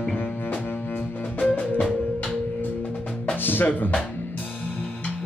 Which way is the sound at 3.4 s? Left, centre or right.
Left.